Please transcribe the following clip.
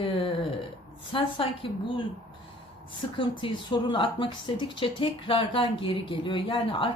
Sen sanki bu sıkıntıyı, sorunu atmak istedikçe tekrardan geri geliyor. Yani.